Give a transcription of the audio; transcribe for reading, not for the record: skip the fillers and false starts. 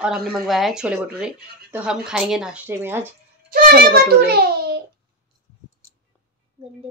और हमने मंगवाया है छोले भटूरे, तो हम खाएंगे नाश्ते में आज छोले भटूरे।